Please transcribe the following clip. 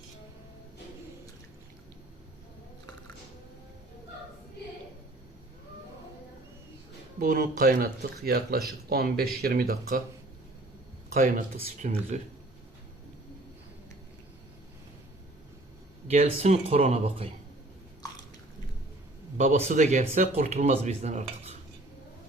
Bunu kaynattık. Yaklaşık 15-20 dakika kaynattık sütümüzü. Gelsin korona bakayım. Babası da gelse kurtulmaz bizden artık.